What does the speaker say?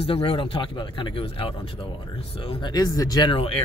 This is the road I'm talking about that kind of goes out onto the water. So that is the general area.